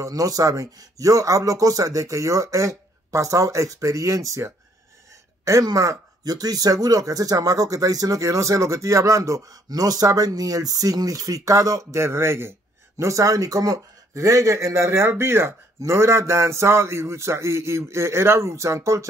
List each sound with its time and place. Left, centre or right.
0.0 s speech: right
12.9 s a man's voice: right